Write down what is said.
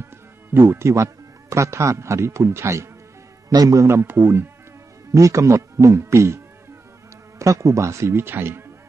อยู่ที่วัดพระธาตุหริภุญชัย ในเมืองลำพูน มีกำหนด1 ปี พระครูบาศรีวิชัย